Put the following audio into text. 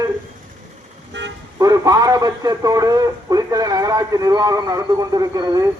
ஒரு பாரபட்சத்தோடு குளித்தலை நகராட்சி நிர்வாகம் நடந்து கொண்டிருக்கிறது.